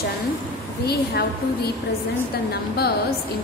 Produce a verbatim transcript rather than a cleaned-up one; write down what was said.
We have to represent the numbers in.